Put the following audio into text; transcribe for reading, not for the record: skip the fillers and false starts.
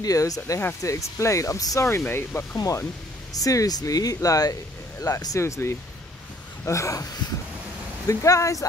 Videos that they have to explain. I'm sorry, mate, but come on. Seriously, like seriously. The guys that